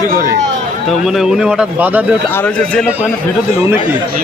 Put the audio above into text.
করে। তো মানে উনি হঠাৎ বাধা দিয়ে আর ওই যে লোক ওখানে ভেটো দিল উনি কি?